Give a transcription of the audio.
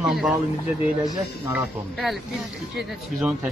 Bağlı indi bizə deyiləcək, narahat olmayın. Bəli, biz gedəcək. Biz onu.